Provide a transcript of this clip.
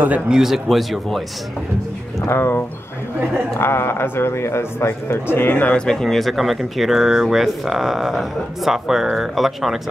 That music was your voice? Oh, as early as like 13, I was making music on my computer with software, electronics.